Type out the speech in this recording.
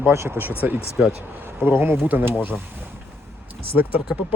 Бачите, що це X5. По-другому бути не може. Селектор КПП.